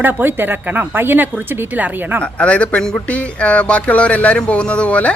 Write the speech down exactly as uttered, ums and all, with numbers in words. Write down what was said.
അവിടെ പോയി തിരക്കണം, പയ്യനെ കുറിച്ച് ഡീറ്റെയിൽ അറിയണം. അതായത് പെൺകുട്ടി ആ, ബാക്കിയുള്ളവരെല്ലാരും പോകുന്നത് പോലെ.